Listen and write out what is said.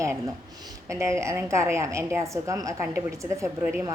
ആയിരുന്നു. നിങ്ങൾക്കറിയാം, എൻ്റെ അസുഖം കണ്ടുപിടിച്ചത് ഫെബ്രുവരി.